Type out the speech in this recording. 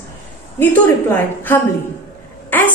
Neetu replied humbly, as